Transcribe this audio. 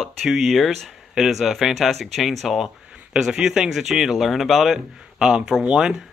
2 years. It is a fantastic chainsaw. There's a few things that you need to learn about it. For one,